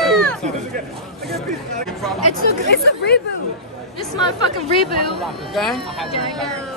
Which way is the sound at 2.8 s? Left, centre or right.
Left.